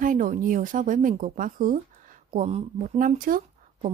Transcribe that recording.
Thay đổi nhiều so với mình của quá khứ, của một năm trước, của.